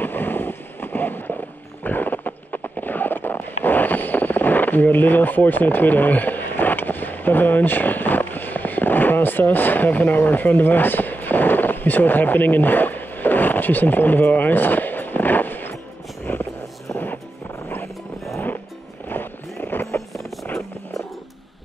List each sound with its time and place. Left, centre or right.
0.0 s a sound: left
16.3 s vehicle: left
16.9 s music: left
19.0 s music: left